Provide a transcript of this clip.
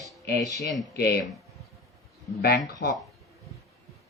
Asian Game Bangkok.